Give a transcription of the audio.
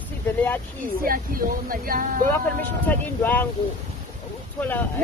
Sivele yakhiwe. Isiyakhiwe manje. Ngoba phela misho uthola indwangu uthola.